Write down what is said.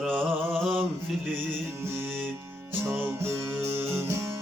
Karanfilimi çaldım.